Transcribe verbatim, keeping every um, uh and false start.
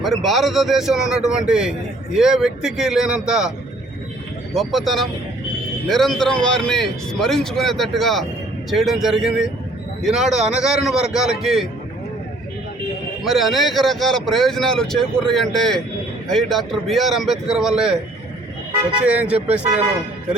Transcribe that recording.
మరి భారతదేశంలో ఉన్నటువంటి ఏ వ్యక్తికి లేనంత గొప్పతనం, నిరంతరం వారిని స్మరించుకునేటట్టుగా చేయడం జరిగింది. ఈనాడు అణగారిన వర్గాలకి మరి అనేక రకాల ప్రయోజనాలు చేకూర్రి అంటే అవి డాక్టర్ బిఆర్ అంబేద్కర్ వల్లే వచ్చాయని చెప్పేసి నేను.